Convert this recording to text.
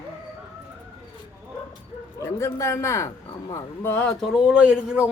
எங்கே இருந்தா என்ன? ஆமாம், ரொம்ப தொலைவில் இருக்கிற.